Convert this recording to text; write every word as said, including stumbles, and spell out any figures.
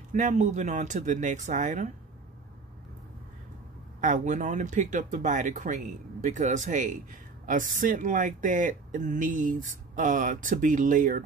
Now moving on to the next item. I went on and picked up the body cream because, hey, a scent like that needs uh, to be layered.